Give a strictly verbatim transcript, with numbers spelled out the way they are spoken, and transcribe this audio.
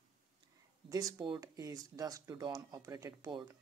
This port is dusk to dawn operated port.